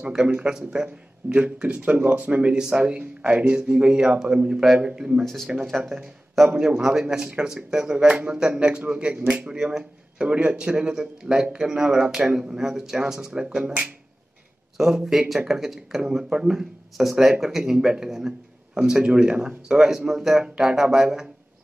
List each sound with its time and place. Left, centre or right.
0.0 s speech: centre
5.2 s speech: centre
6.6 s speech: centre
14.8 s speech: centre